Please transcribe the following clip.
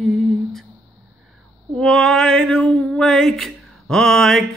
Wide awake, I